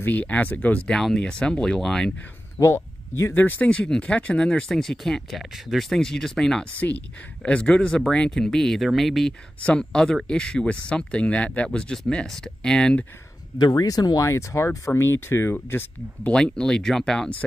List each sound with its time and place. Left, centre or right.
0.0 s speech: left
0.8 s speech: centre
2.6 s speech: left
3.3 s speech: left
13.6 s speech: left
14.9 s speech: left
16.3 s speech: centre